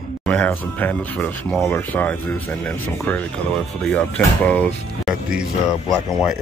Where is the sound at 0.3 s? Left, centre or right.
Centre.